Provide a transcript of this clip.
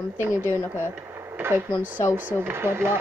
I'm thinking of doing like a Pokemon Soul Silver Quadlocke.